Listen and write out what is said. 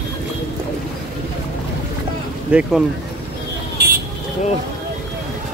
দেখুন। তো।